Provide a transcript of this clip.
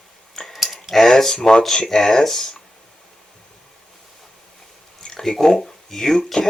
As much as 그리고 you can.